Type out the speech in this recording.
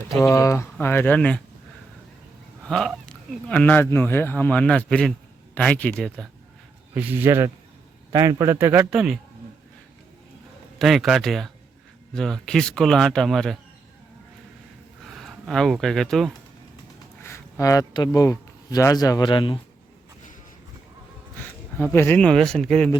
તો આ રહ્યા ને, હા, અનાજનું છે. આમાં અનાજ ભરીને ઢાંકી દેતા. પછી જ્યારે તાણ પડે તે કાઢતો ને ત્યાં કાઢ્યા. જો ખિસકોલા આંટા મારે. આવું કંઈક હતું. આ તો બહુ ઝાઝા વરાનું. આપણે રિનોવેશન કરીને.